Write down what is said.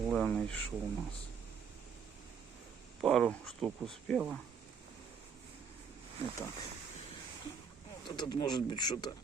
Зеленый что у нас? Пару штук успела. Вот так. Вот этот, может быть, что-то.